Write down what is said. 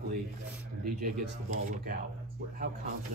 When DJ gets the ball, look out. How confident